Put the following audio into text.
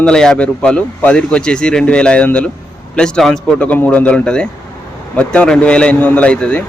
150 రూపాయలు, 10కి వచ్చేసి 2500 ప్లస్ ట్రాన్స్పోర్ట్ ఒక 300 ఉంటుంది. మొత్తం 2800 అవుతుంది.